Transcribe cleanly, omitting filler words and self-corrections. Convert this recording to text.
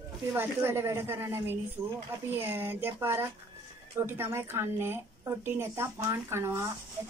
අපි වතු වල වැඩ කරන මිනිස්සු අපි දෙපාරක් රොටි තමයි කන්නේ. රොටි නැත්තම් පාන් කනවා.